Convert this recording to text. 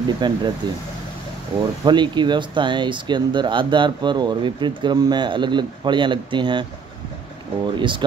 Depend रहती है। और फली की व्यवस्था है इसके अंदर आधार पर और विपरीत क्रम में अलग अलग फलियाँ लगती हैं। और इसका।